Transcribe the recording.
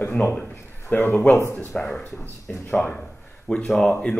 acknowledge. There are the wealth disparities in China, which are